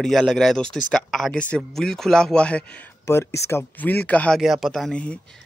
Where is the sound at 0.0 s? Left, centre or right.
Centre.